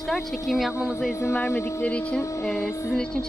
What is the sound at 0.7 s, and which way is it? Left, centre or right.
Speech, left.